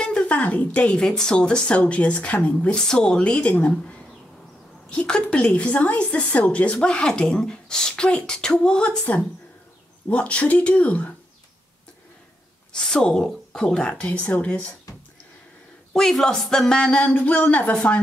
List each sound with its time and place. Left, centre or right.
0.0 s a woman's voice: centre
4.8 s a woman's voice: centre
10.0 s a woman's voice: centre
12.7 s speech: centre
15.9 s speech: centre; by 17.7 s left